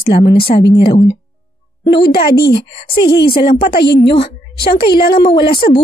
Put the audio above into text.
Lamang nasabi ni Raul. No, Daddy! Si Hazel ang patayin niyo. Siya ang kailangan mawala sa buhay.